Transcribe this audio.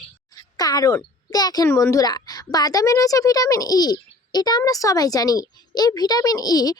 কারণ দেখেন বন্ধুরা, বাদামে রয়েছে ভিটামিন ই, এটা আমরা সবাই জানি। এই ভিটামিন ই।